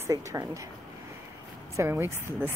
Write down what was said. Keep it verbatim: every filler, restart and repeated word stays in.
They turned seven weeks this.